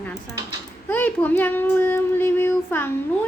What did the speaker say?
งานสร้าง เฮ้ย ผมยังลืมรีวิวฝั่งนู้น